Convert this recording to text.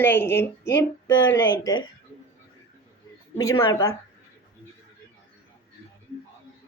Böyleydi. Jip böyleydi. Bizim araba.